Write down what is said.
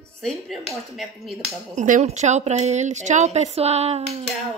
Sempre eu mostro minha comida pra vocês. Dê um tchau pra eles. Tchau, pessoal. Tchau.